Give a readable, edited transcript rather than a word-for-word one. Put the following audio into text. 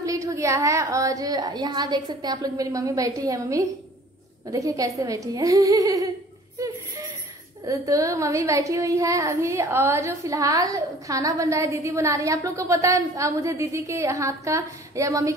Complete हो गया है और यहाँ देख सकते हैं आप लोग, मेरी मम्मी बैठी है। मम्मी देखिए कैसे बैठी है। तो मम्मी बैठी हुई है अभी और फिलहाल खाना बन रहा है, दीदी बना रही है। आप लोग को पता है मुझे दीदी के हाथ का या मम्मी।